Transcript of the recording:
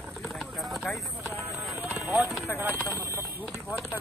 तो गाइस बहुत ही तगड़ा एकदम, मतलब धूप भी बहुत।